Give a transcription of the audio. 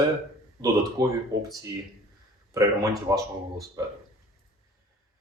Це додаткові опції при ремонті вашого велосипеду.